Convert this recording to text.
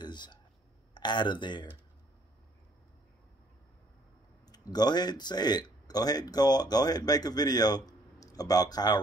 Is out of there. Go ahead and say it. Go ahead and make a video about Kyle.